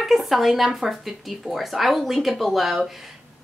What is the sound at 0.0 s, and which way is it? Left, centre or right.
A woman's voice, centre.